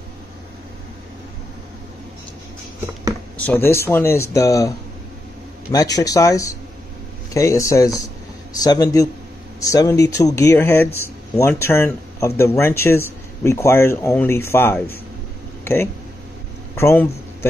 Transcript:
So this one is the metric size. Okay, it says 72 gear heads, one turn of the wrenches requires only 5. Okay, chrome.